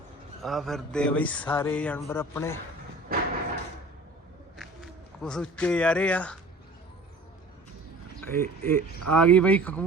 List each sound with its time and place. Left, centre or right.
0.4 s speech: centre
1.5 s a sound: centre
3.1 s thump: right
5.2 s speech: centre
8.3 s speech: centre